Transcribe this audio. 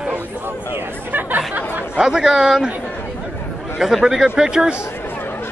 How's it going? Got some pretty good pictures?